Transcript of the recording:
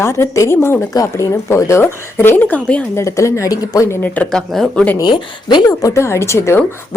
யாரு தெரியுமா உனக்கு அப்படின்னு போது ரேணுகாவே அந்த இடத்துல நடுங்கி போய் நின்னுட்டு இருக்காங்க. உடனே வேலுவை போட்டு அடிச்சதும்.